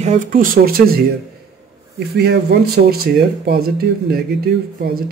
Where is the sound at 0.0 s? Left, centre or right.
Right.